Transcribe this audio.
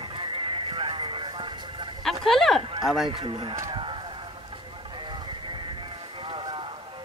अब खोलो। अब आई खोलो।